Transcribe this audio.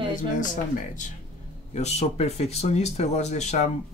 Mais ou menos essa média. Eu sou perfeccionista, eu gosto de deixar